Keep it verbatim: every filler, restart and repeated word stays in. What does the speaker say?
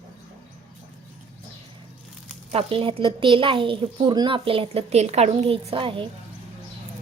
तर आपल्याला ह्यातलं तेल आहे हे पूर्ण आपल्याला ह्यातलं तेल काढून घ्यायचं आहे.